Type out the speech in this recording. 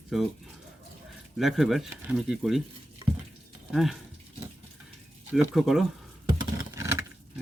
তো দেখো এবার আমি কি করি। হ্যাঁ, লক্ষ্য করো।